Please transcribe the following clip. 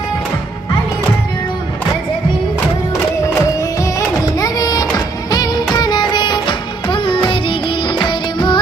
അലിവരുളും അജബിൻ പൊരുളേ, നിനവേ N കനവേ ഒന്നരികിൽ വരുമോ?